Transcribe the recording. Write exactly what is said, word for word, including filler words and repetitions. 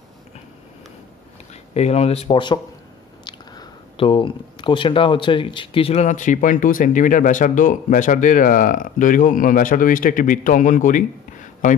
এই হলো আমাদের স্পর্শক। তো কোশ্চেনটা হচ্ছে কী ছিল না, three point two centimetre ব্যাসার্ধ ব্যাসার্ধের দৈর্ঘ্য ব্যাসার্ধ বিশিষ্ট একটি বৃত্ত অঙ্কন করি। আমি।